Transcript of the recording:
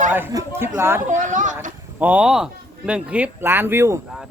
คลิปล้าน อ๋อ หนึ่งคลิปล้านวิว